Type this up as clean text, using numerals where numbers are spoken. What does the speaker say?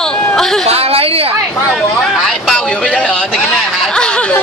ปลาอะไรเนี่ย หายเป้าอยู่ไม่ใช่เหรอตะกี้แม่หายเป้าอยู่